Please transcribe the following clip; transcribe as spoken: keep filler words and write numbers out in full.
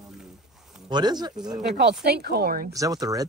What is it? They're called stink corn. Is that what the red